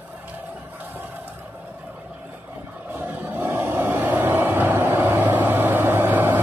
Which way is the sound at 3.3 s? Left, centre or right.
Right.